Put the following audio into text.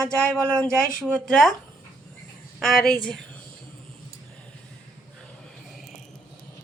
জয় বলরাম, জয় সুভদ্রা। আর এই যে।